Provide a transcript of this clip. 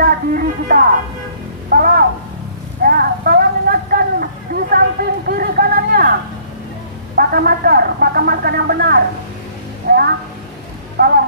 Diri kita. Tolong, ya, tolong ingatkan di samping kiri kanannya. Pakai masker yang benar. Ya, tolong.